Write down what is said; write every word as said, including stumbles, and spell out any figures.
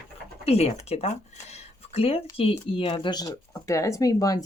Клетки, да? В клетки, і даже опять мій бантик.